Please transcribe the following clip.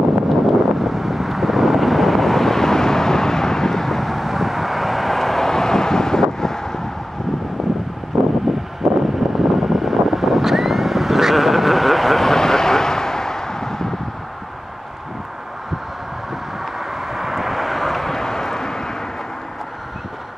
(no speech)